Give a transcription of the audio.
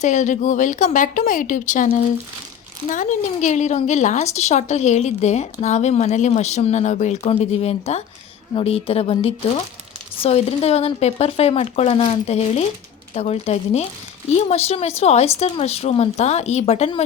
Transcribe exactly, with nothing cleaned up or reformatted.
ಎಲ್ರಿಗೂ welcome back to my YouTube channel. ನಾನು ನಿಮ್ಗೆ ಹೇಳಿರೋಂಗೆ ಲಾಸ್ಟ್ ಶಾರ್ಟಲ್ಲಿ ಹೇಳಿದ್ದೆ, ನಾವೇ ಮನೇಲಿ ಮಶ್ರೂಮ್ನ ನಾವು ಬೆಳ್ಕೊಂಡಿದ್ದೀವಿ ಅಂತ. ನೋಡಿ, ಈ ಥರ ಬಂದಿತ್ತು. ಸೊ ಇದರಿಂದ ಇವಾಗ ನಾನು ಪೆಪ್ಪರ್ ಫ್ರೈ ಮಾಡ್ಕೊಳ್ಳೋಣ ಅಂತ ಹೇಳಿ ತಗೊಳ್ತಾ ಇದ್ದೀನಿ. ಈ ಮಶ್ರೂಮ್ ಹೆಸರು ಆಯಿಸ್ಟರ್ ಮಶ್ರೂಮ್ ಅಂತ. ಈ ಬಟನ್.